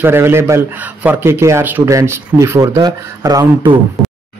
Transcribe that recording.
Were available for KKR students before the round 2.